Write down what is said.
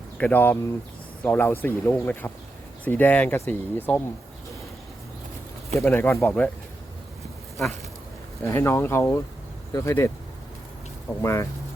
กระดอมเราสี่ลูกนะครับ สีแดงกับสีส้ม เก็บอันไหนก่อนบอกด้วย อ่ะ เดี๋ยวให้น้องเขาค่อยๆเด็ด ออกมา